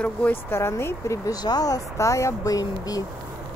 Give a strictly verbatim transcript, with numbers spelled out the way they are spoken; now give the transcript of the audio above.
Другой стороны прибежала стая Бэмби.